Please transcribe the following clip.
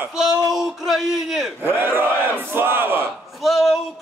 Слава Україні! Героям слава! Слава